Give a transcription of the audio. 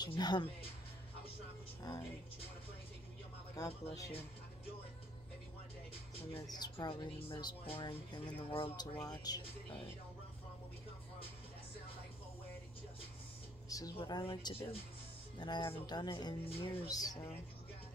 Watching them. God bless you. And this is probably the most boring thing in the world to watch, but this is what I like to do, and I haven't done it in years, so.